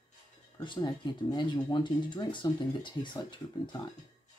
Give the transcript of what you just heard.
Personally, I can't imagine wanting to drink something that tastes like turpentine.